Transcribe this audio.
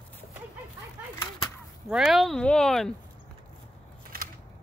Round one.